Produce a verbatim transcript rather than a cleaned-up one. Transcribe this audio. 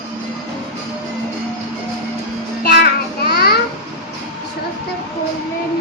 দাদা সস্তা করলে।